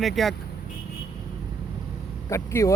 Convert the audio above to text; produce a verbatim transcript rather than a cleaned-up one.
ને ક્યાંક કટકી હોય.